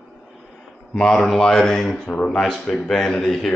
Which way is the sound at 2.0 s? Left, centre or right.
Left.